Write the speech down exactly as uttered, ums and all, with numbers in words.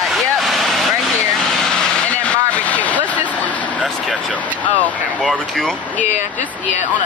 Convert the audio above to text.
Yep, right here. And then barbecue. What's this one? That's ketchup. Oh. And barbecue? Yeah, just, yeah, on the